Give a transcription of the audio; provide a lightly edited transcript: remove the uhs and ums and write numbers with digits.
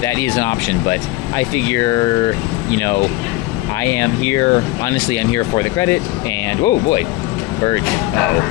That is an option, but I figure, you know, I am here, honestly, I'm here for the credit, and whoa, boy, bird, uh-oh.